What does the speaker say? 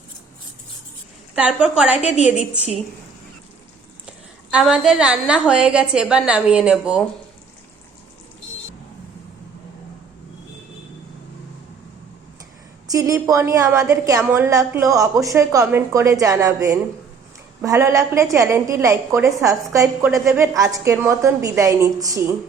তারপর কড়াইতে দিয়ে দিচ্ছি। আমাদের রান্না হয়ে গেছে, এবার নামিয়ে নেব। চিলি পনির আমাদের কেমন লাগলো অবশ্যই কমেন্ট করে জানাবেন। ভালো লাগলে চ্যানেলটি লাইক করে সাবস্ক্রাইব করে দেবেন। আজকের মতন বিদায় নিচ্ছি।